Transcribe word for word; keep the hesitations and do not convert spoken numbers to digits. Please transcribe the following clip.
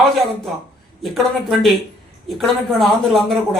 భావజాలంతో ఇక్కడ ఉన్నటువంటి ఇక్కడ ఉన్నటువంటి ఆంధ్రులందరూ కూడా.